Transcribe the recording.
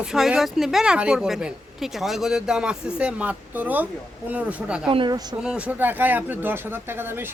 6 গজ নেবেন আর পরবেন। ঠিক আছে। 6 গজের দাম আসতেছে মাত্র 1500 টাকা। 1500। 1500 টাকায় আপনি 10,000 টাকা দামে।